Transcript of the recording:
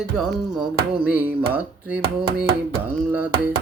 জন্মভূমি মাতৃভূমি বাংলাদেশ।